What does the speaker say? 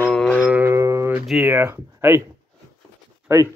Oh dear. Hey. Hey.